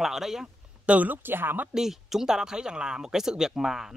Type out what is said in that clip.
Là ở đây á, từ lúc chị Hà mất đi, chúng ta đã thấy rằng là một cái sự việc mà.